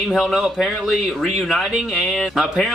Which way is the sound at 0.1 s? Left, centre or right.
Centre.